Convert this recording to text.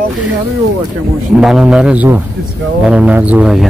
Yo'q ekan. Balonlari zo'r. Balonlari zo'r ekan.